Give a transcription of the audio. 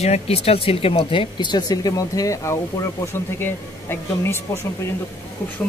Crystal সিল্কের মধ্যে উপরের পোর্শন থেকে একদম নিচ পোর্শন পর্যন্ত খুব সুন্দর।